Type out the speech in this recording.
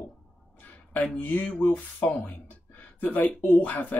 And you will find that they all have their